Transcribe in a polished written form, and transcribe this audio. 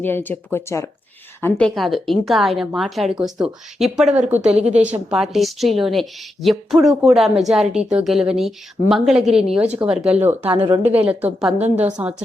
అని చెప్పుకొచ్చారు. అంతేకాదు, ఇంకా ఆయన మాట్లాడుకొస్తూ ఇప్పటి వరకు తెలుగుదేశం పార్టీ హిస్టరీలోనే ఎప్పుడూ కూడా మెజారిటీతో గెలవని మంగళగిరి నియోజకవర్గంలో తాను 2019వ సంవత్సరం.